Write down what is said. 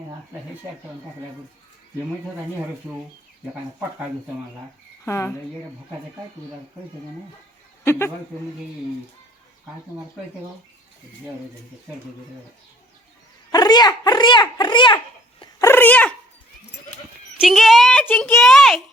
असला हे शर्ट टाकला, ते म्हणत होता नेहरू एखादा पटका घेतो मला. म्हणलं, येड्या भोकाचं काय तुला कळतं का नाही? बायको म्हणजे काय तुम्हाला कळतं का? जेवढं सर्ग. हर्रिया हर्रिया हर्रिया हर्रिया, चिंगे चिंके.